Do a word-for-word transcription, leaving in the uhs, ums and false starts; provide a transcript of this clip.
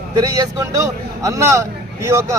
తెలియజేసుకుంటూ అన్న ఈ యొక్క.